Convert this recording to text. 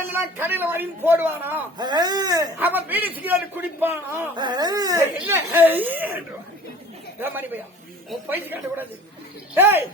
கடையில வாங்கி போடுவானா? அவன் பீடி சிகரெட் குடிப்பானா? என்ன மணி பையா, உன் பைசா காட்டக்கூடாது. ஏய்.